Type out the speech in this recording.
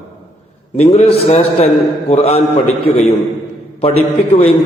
നിങ്ങളിൽ ശ്രേഷ്ഠൻ ഖുർആൻ പഠിക്കുകയും പഠിപ്പിക്കുകയും.